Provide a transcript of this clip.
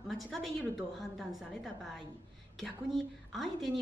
間違っていると判断された場合、逆に相手に。